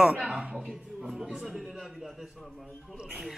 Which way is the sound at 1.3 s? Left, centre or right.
Centre.